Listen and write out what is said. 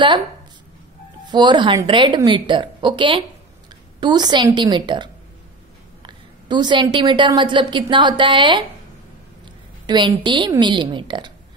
मतलब 400 metre. Okay, 2 centimetre, 2 centimetre मतलब कितना होता है? 20 मिलीमीटर।